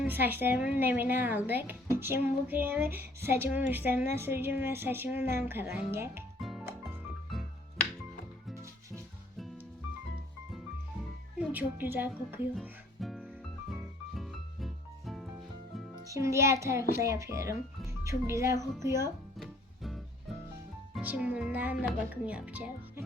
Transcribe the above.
Saçlarımın nemini aldık. Şimdi bu kremi saçımın uçlarına süreceğim ve saçımın nem kazanacak. Çok güzel kokuyor. Şimdi diğer tarafı da yapıyorum. Çok güzel kokuyor. Şimdi bundan da bakım yapacağız.